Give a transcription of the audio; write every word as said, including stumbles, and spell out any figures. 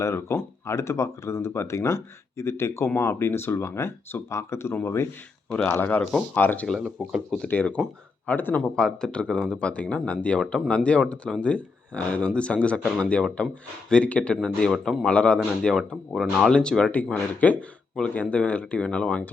இருக்கும். அடுத்து பார்க்குறது வந்து பார்த்திங்கன்னா இது டெக்கோமா அப்படின்னு சொல்லுவாங்க. ஸோ பார்க்கறதுக்கு ரொம்பவே ஒரு அழகாக இருக்கும். ஆரஞ்சு கலரில் பூக்கள் பூத்துட்டே இருக்கும். அடுத்து நம்ம பார்த்துட்டு இருக்கிறது வந்து பார்த்திங்கன்னா நந்தியாவட்டம். நந்தியாவட்டத்தில் வந்து இது வந்து சங்கு சக்கர நந்தியாவட்டம், வெரிகேட்டட் நந்தியாவட்டம், மலராத நந்தியாவட்டம். ஒரு நாலஞ்சு வெரைட்டிக்கு மேலே இருக்குது. உங்களுக்கு எந்த வெரைட்டி வேணாலும் வாங்கிக்கலாம்.